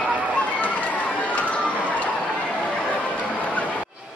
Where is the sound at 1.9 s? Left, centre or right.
Left.